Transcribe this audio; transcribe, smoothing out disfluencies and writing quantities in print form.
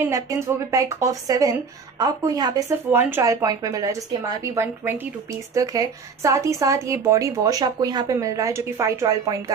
Napkins वो भी pack of 7 आपको यहाँ पे सिर्फ 1 ट्रायल पॉइंट में मिल रहा है, जिसकी MRP 120 rupees तक है। साथ ही साथ ये बॉडी वॉश आपको यहाँ पे मिल रहा है जो कि 5 ट्रायल पॉइंट का।